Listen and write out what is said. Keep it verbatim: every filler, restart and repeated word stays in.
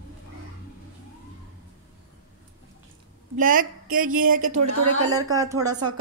Black के ये है कि थोड़े थोड़े कलर का थोड़ा सा।